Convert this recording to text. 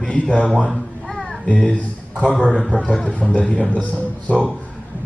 Be that one is covered and protected from the heat of the sun. So